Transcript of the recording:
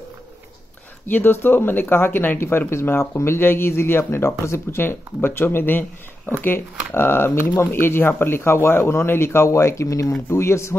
ये दोस्तों मैंने कहा कि 95 रुपीज़ में आपको मिल जाएगी इजीली, अपने डॉक्टर से पूछें, बच्चों में दें। Okay, minimum age यहाँ पर लिखा हुआ है, उन्होंने लिखा हुआ है कि मिनिमम 2 इयर्स।